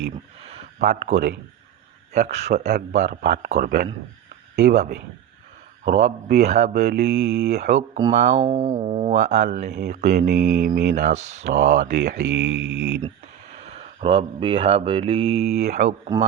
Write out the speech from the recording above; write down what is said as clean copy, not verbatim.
পাঠ করে 101 বার পাঠ করবেন এইভাবে: রব্বি হাবলি হুকমা ওয়া আলহিকনি মিনাস সালিহিন, রব্বি হাবলি হুকমা।